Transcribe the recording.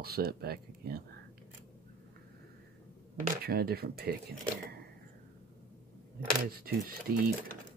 Set back again. Let me try a different pick in here. That guy's too steep.